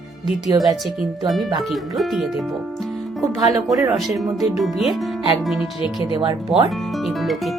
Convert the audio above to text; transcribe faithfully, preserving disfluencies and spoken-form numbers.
দ্বিতীয় ব্যাচে কিন্তু আমি বাকিগুলো দিয়ে দেব। খুব ভালো করে রসের মধ্যে ডুবিয়ে এক মিনিট রেখে দেওয়ার পর এগুলোকে।